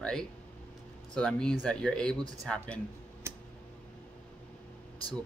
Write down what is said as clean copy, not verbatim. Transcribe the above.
Right? So that means that you're able to tap in to a